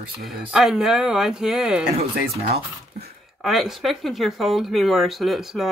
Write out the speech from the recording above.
I know, I did. And Jose's mouth. I expected your fold to be worse, and it's not.